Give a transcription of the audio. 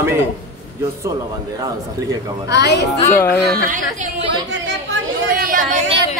A mí, yo solo abanderado salía, camarada. Ay, sí. Ay, te voy a creer.